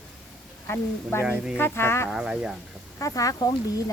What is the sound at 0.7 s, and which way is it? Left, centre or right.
Speech, left.